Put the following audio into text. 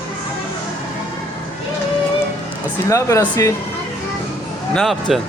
Asil ne haber Asil? Ne yaptın?